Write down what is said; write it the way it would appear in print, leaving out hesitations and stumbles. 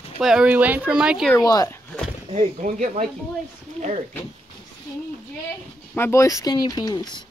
Wait, are we waiting for Mikey or what? Hey, go and get Mikey. Eric. Skinny J. My boy Skinny Penis.